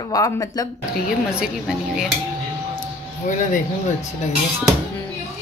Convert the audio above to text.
वाह, मतलब ये मज़े की बनी हुई है। वो ना देखने में तो अच्छी लगी है।